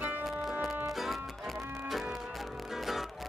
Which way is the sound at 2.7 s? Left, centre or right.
Centre.